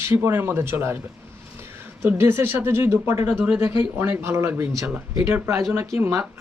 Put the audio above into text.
শিফনের মধ্যে চলে আসবে। তো ড্রেসের সাথে যদি দোপাট্টাটা ধরে দেখাই অনেক ভালো লাগবে ইনশাল্লাহ। এটার প্রাইসও নাকি মাত্র